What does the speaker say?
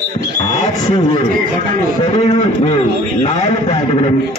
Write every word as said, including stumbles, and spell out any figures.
RCA பெரியனூர் ஏ நாலு பாயிண்ட்களும்.